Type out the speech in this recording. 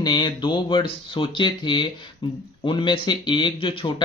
ने दो वर्ड सोचे थे, उनमें से एक जो छोटा।